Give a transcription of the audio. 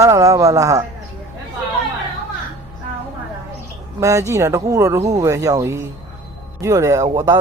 လာလားပါလားဟာ။မှန်ကြည့်နေတခုတော့တခုပဲဟျောင်းကြီးကြည့်တော့လေဟိုအသား။